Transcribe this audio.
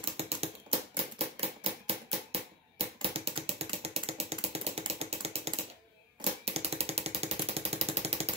(no speech)